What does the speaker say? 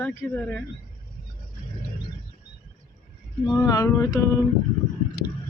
ಹಾಕಿದ್ದಾರೆ. ಅಲ್ಲಿ ಹೋಯ್ತಾ.